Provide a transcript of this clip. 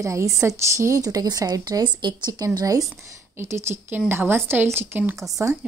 Rice ଅଛି, ଯେଉଁଟାକି fried rice, egg chicken rice. ଏଇଠି chicken dhaba style chicken କଷା।